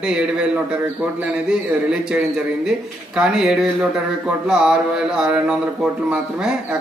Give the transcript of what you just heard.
7,120 కోట్లు అనేది రిలీజ్ చేయడం జరిగింది. కానీ 7,120 కోట్లు 6,200 కోట్లు మాత్రమే.